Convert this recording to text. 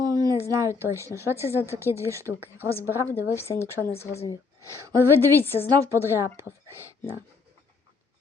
Не знаю точно, що це за такі дві штуки. Розбирав, дивився, нічого не зрозумів. Ой, ви дивіться, знов подряпав. Да.